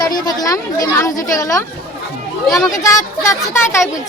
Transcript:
দাঁড়িয়ে থাকলাম, যে মানুষ জুটে গেল, আমাকে যা যাচ্ছে তাই তাই বলছে।